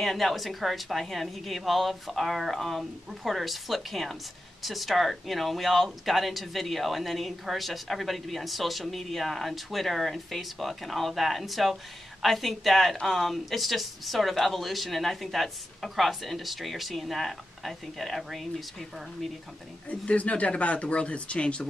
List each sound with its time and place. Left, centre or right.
0.0 s speech: centre
19.9 s speech: left